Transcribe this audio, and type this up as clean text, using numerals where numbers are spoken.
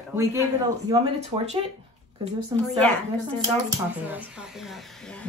We gave it a, you want me to torch it? Because there's some cells popping up. Yeah.